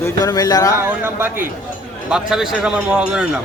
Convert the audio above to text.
দুইজন মিলারা। ওর নাম বাকি, বাদশা বিশ্বাস আমার মহাজনের নাম।